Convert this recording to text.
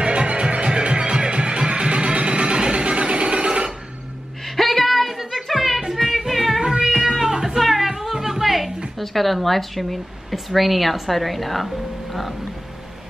Hey guys, it's Victoria X Rave here. How are you? Sorry, I'm a little bit late. I just got done live streaming. It's raining outside right now.